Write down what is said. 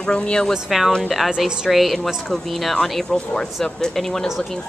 Romeo was found as a stray in West Covina on April 4th, so if anyone is looking